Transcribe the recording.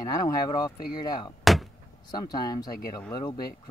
And I don't have it all figured out. Sometimes I get a little bit